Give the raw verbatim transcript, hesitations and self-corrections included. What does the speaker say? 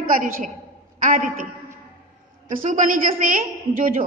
કર્યું છે આ રીતે, તો શું બની જશે જોજો.